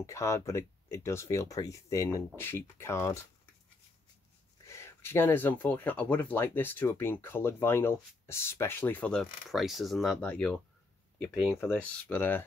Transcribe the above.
Card, but it does feel pretty thin and cheap card. Which again is unfortunate. I would have liked this to have been coloured vinyl, especially for the prices and that you're paying for this. But